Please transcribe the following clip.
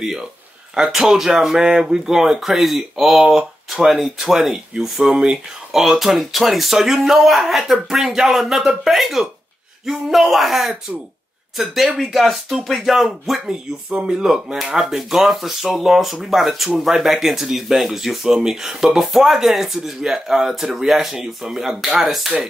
Video. I told y'all, man, we going crazy all 2020, you feel me? All 2020. So you know I had to bring y'all another banger. You know I had to. Today we got Stupid Young with me, you feel me? Look, man, I've been gone for so long, so we about to tune right back into these bangers, you feel me? But before I get into this to the reaction, you feel me? I gotta say,